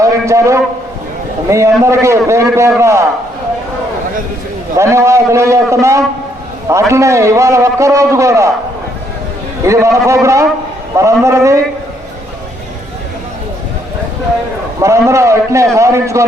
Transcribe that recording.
సహకరించారు. మీ అందరికీ పేరు పేరున ధన్యవాదాలు తెలియజేస్తున్నాం. అట్లనే ఇవాళ ఒక్కరోజు కూడా ఇది మన ప్రోగ్రాం, మనందరిది, మనందరం ఇట్లనే సహకరించుకొని.